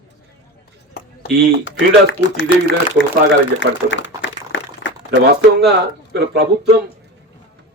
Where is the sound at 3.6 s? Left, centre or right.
Left.